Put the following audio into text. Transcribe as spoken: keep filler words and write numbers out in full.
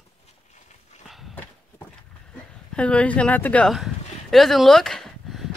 That's where he's gonna have to go. It doesn't look